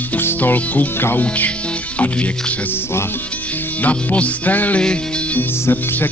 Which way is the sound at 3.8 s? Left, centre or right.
Left.